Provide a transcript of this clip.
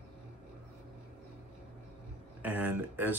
And it's